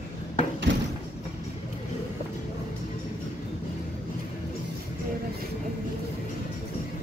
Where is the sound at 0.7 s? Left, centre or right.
Right.